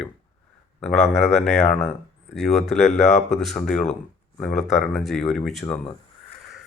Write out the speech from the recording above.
നിങ്ങളങ്ങനെ തന്നെയാണ്. ജീവിതത്തിലെ എല്ലാ പ്രതിസന്ധികളും നിങ്ങൾ തരണം ചെയ്യും ഒരുമിച്ച് നിന്ന്.